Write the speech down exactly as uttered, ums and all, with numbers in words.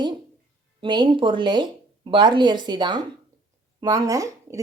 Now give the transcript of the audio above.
Main பொருளே barley அரிசி தான். வாங்க இது.